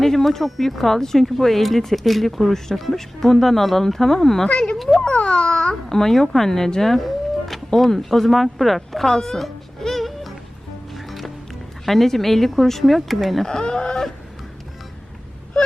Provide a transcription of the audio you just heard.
Anneciğim, o çok büyük kaldı çünkü bu 50 kuruşlukmuş. Bundan alalım, tamam mı? Hadi bu. Ama yok anneciğim. O zaman bırak kalsın. Anneciğim, 50 kuruşum yok ki benim.